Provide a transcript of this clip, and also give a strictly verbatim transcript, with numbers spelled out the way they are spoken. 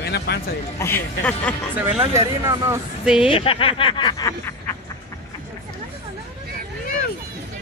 Ven la panza, dile. ¿Se ven las de harina o no? Sí.